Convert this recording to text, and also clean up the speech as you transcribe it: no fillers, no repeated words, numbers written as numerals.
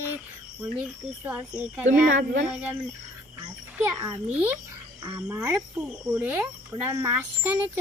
অনেক কিছু আছে এখানে। তুমি নাচবে না? আপনিও যাবেন। আজকে আমি আমার পুকুরে ওরা মাঝখানে।